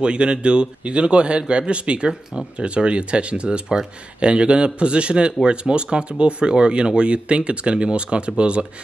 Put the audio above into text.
What you're going to do, you're going to go ahead, grab your speaker. Oh, there's already attaching to this part, and you're going to position it where it's most comfortable for, or you know, where you think it's going to be most comfortable.